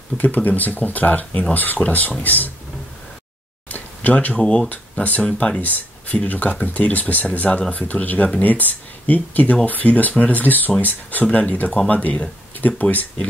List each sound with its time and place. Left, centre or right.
0.2 s speech: left
3.7 s a sound: left
4.4 s speech: centre
4.6 s speech: left